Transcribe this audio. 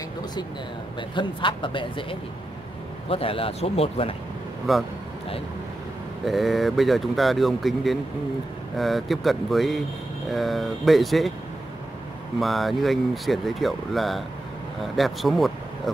Anh Đỗ Sinh về thân pháp và bệ rễ thì có thể là số 1 vừa này. Vâng. Đấy. Để bây giờ chúng ta đưa ống kính đến tiếp cận với bệ rễ mà như anh Xiển giới thiệu là đẹp số 1.